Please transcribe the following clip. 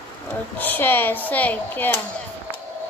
अच्छा ऐसा है क्या?